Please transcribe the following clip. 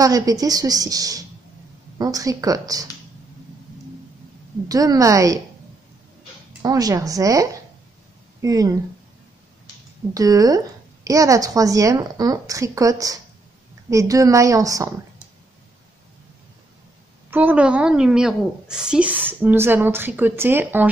Va répéter ceci. On tricote 2 mailles en jersey, 1, 2, et à la troisième, on tricote les 2 mailles ensemble. Pour le rang numéro 6, nous allons tricoter en